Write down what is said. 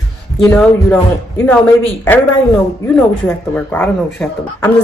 You know, you don't, you know, maybe everybody know, you know what you have to work with. I don't know what you have to work. I'm just